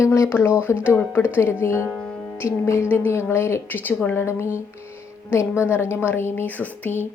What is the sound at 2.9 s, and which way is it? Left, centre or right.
Speech, left.